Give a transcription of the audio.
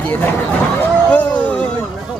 เออ